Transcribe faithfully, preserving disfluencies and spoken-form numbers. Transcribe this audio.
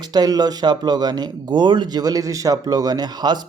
టెక్స్టైల్లో షాప్లో కానీ, gold jewellery షాప్లో కానీ, హాస్పిటల్.